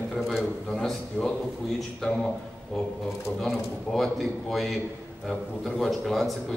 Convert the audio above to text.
Trebaju donositi odluku i ići tamo kod onog kupovati koji u trgovačke lance koji